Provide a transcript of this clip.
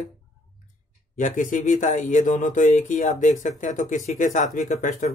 या किसी भी, ये दोनों तो एक ही आप देख सकते हैं, तो किसी के साथ भी कैपेसिटर।